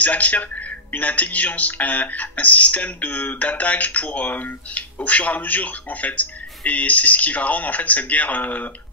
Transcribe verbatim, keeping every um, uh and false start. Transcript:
Acquièrent une intelligence, un, un système de d'attaque pour euh, au fur et à mesure en fait. Et c'est ce qui va rendre en fait cette guerre euh,